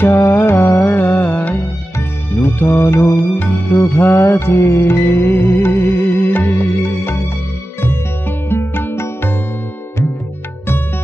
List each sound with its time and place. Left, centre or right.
0.0 s music: left
8.5 s music: left